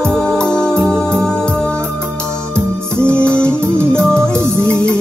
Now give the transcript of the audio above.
Xin đối.